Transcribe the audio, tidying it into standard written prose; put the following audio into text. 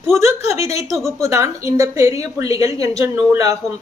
புது கவிதை தொகுப்புதான் இந்த பெரிய புள்ளிகள் என்ற நூலாகும்.